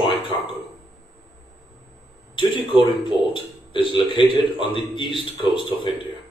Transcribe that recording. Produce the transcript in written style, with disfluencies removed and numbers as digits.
Dry cargo. Tuticorin Port is located on the east coast of India.